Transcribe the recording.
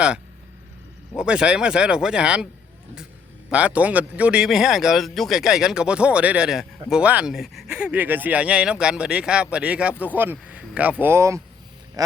ว่าไปใส่มาใส่ดอกพระทหาร ป๋าตงก็อยู่ดีไม่แห้งก็อยู่ใกล้ๆกันกับบ่โทษได้เด้อเนี่ยเมื่อวานนี่ พี่ก็เสียใหญ่น้ำกันสวัสดีครับสวัสดีครับ ทุกคนครับผม